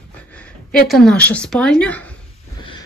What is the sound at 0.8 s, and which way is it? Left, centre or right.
A woman's voice, centre.